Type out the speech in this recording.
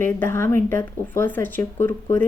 10 मिनिटात उपवासाचे कुरकुरीत.